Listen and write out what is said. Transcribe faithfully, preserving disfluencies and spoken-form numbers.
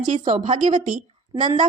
Saubhagyavati Nanda.